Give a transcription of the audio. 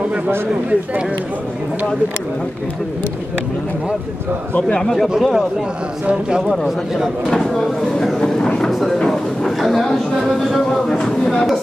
Abi Ahmet.